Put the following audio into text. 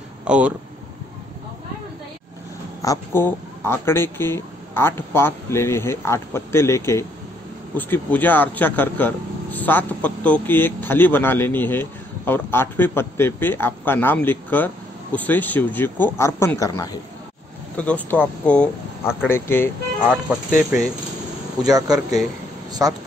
और आपको आंकड़े के 8 पात लेने हैं, 8 पत्ते लेके उसकी पूजा अर्चा कर कर 7 पत्तों की एक थाली बना लेनी है और 8वें पत्ते पे आपका नाम लिखकर उसे शिव जी को अर्पण करना है। तो दोस्तों, आपको आंकड़े के 8 पत्ते पे पूजा करके 7